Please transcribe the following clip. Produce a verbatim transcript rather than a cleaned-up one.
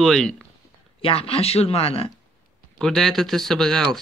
Я пошел, мана. Куда это ты собрался?